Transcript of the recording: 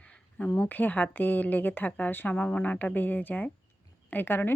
মুখে হাতে লেগে থাকার সম্ভাবনাটা বেড়ে যায়। এই কারণে।